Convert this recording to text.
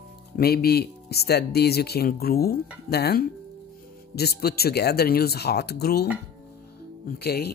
Maybe instead this you can glue them. Just put together and use hot glue, okay?